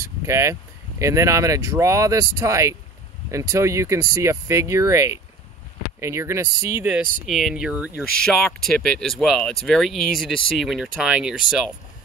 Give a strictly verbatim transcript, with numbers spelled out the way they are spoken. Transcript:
Okay? And then I'm gonna draw this tight until you can see a figure eight. And you're gonna see this in your, your shock tippet as well. It's very easy to see when you're tying it yourself.